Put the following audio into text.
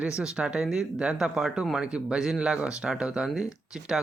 Start అయింది. దాంతోపాటు మనకి భజన లాగా స్టార్ట్ అవుతుంది. చిట్టా.